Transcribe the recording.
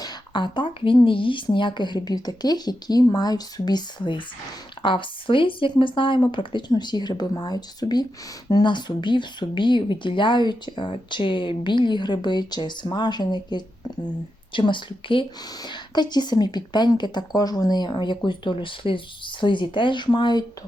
А так він не їсть ніяких грибів таких, які мають в собі слизь. А в слизь, як ми знаємо, практично всі гриби мають в собі, на собі, в собі виділяють чи білі гриби, чи смаженики, чи маслюки. Та й ті самі підпеньки також вони якусь долю слизі теж мають.